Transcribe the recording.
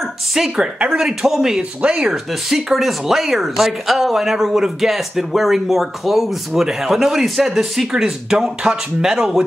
Secret. Everybody told me it's layers. The secret is layers. Like, oh, I never would have guessed that wearing more clothes would help. But nobody said the secret is don't touch metal with